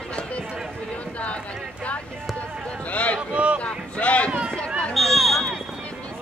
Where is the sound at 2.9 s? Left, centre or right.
Left.